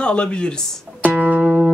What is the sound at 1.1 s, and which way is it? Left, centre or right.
Music, right.